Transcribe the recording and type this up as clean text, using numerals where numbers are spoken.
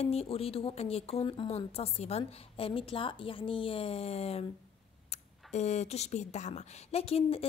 أني أريده أن يكون منتصبا مثل يعني تشبه الدعامة، لكن.